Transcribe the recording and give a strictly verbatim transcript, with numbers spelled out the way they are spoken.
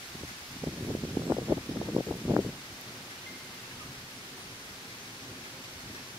(no speech)